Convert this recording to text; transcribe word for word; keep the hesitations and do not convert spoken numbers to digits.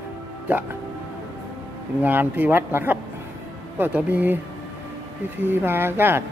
จะ งานที่วัดนะครับ ก็จะมี พิธีมาญาติ